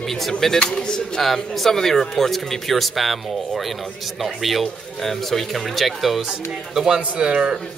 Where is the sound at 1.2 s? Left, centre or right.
Centre.